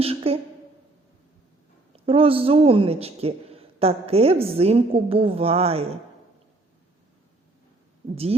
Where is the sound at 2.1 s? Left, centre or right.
Right.